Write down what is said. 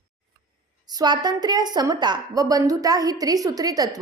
स्वातंत्र्य, समता व बंधुता ही त्रिसूत्री तत्व.